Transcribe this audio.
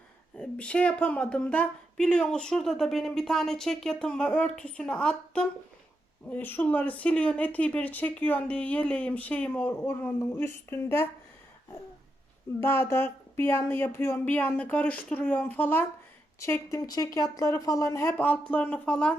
Bir şey yapamadım da. Biliyorsunuz şurada da benim bir tane çekyatım var. Örtüsünü attım. Şunları siliyorsun, etiği beri çekiyorsun diye yeleğim şeyim oranın üstünde. Daha da bir yanını yapıyorum, bir yanını karıştırıyorum falan. Çektim çekyatları falan hep altlarını falan.